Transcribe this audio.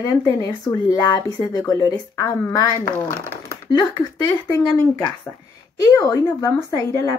Tener sus lápices de colores a mano, los que ustedes tengan en casa. Y hoy nos vamos a ir a la